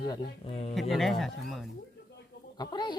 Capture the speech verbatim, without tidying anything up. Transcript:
เฮือนนี่ เฮ็ดได้ได๋ซะซุมื้อนี้ ก็บ่ได้